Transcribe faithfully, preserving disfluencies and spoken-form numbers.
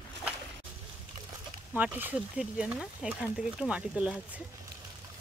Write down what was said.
মাটি শুদ্ধির জন্য এখান থেকে একটু মাটি তোলা হচ্ছে।